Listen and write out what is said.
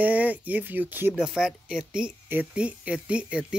If you keep the fat 80, 80, 80, 80.